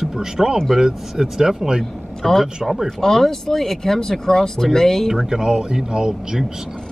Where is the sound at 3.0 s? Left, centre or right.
Centre.